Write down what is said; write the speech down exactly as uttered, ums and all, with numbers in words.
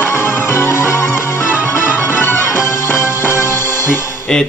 はい、えー